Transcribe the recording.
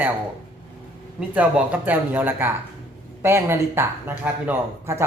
ว มีแจวบองกับแจวเหนียวละกะ แป้งนาริตะนะคะพี่น้องเขาเจ้า